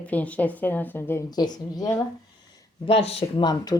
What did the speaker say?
5, 6, 7, 8, 9, 10 wzięła. Barszczyk mam tu.